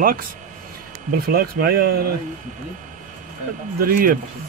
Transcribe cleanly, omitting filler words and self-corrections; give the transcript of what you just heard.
بال flax معايا دريب.